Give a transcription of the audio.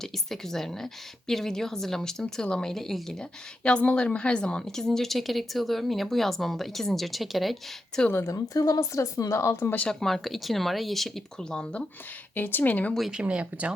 İstek üzerine bir video hazırlamıştım tığlama ile ilgili. Yazmalarımı her zaman iki zincir çekerek tığlıyorum. Yine bu yazmamı da iki zincir çekerek tığladım. Tığlama sırasında Altınbaşak marka 2 numara yeşil ip kullandım. Çimenimi bu ipimle yapacağım.